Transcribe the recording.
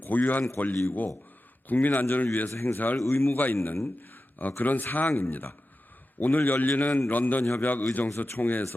고유한 권리이고 국민 안전을 위해서 행사할 의무가 있는 그런 사항입니다. 오늘 열리는 런던 협약 의정서 총회에서.